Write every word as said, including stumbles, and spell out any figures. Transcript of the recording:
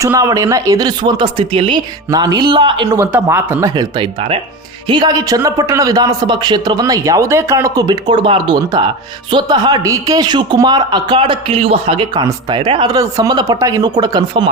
ಚುನಾವಣೆಯನ್ನ ಎದುರಿಸುವಂತ ಸ್ಥಿತಿಯಲ್ಲಿ ನಾನಿಲ್ಲ ಎನ್ನುವಂತ ಮಾತನ್ನ ಹೇಳ್ತಾ ಇದ್ದಾರೆ. ಹೀಗಾಗಿ ಚನ್ನಪಟ್ಟಣ ವಿಧಾನಸಭಾ ಕ್ಷೇತ್ರವನ್ನ ಯಾವುದೇ ಕಾರಣಕ್ಕೂ ಬಿಟ್ಕೊಡಬಾರ್ದು ಅಂತ ಸ್ವತಃ ಡಿ ಕೆ ಶಿವಕುಮಾರ್ ಅಖಾಡಕ್ಕಿಳಿಯುವ ಹಾಗೆ ಕಾಣಿಸ್ತಾ ಇದೆ. ಅದರ ಸಂಬಂಧಪಟ್ಟಾಗ ಇನ್ನೂ ಕೂಡ ಕನ್ಫರ್ಮ್.